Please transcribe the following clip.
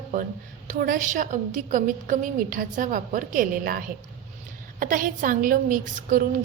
आपण थोडासा अगदी कमीत कमी मिठाचा वापर केलेला आहे. आता हे चांगलं मिक्स करून.